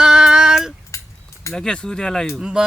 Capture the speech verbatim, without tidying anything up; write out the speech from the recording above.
लगेच उद्याला येऊ.